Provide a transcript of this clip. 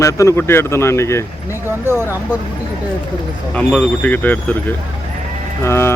எத்தனை குட்டி எடுத்தோண்ணா இன்றைக்கி? இன்னைக்கு வந்து ஒரு 50 குட்டி கிட்ட எடுத்துருக்கு சார். 50 குட்டி கிட்ட எடுத்திருக்கு.